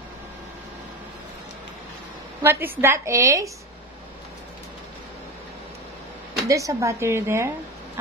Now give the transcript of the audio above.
What is that, Ace? There's a battery there.